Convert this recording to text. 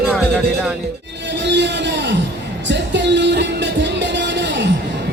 അതിന്റെ അടിയിൽ ആനയുണ്ട്. ചെത്തല്ലൂരിന്റെ കൊമ്പനാന.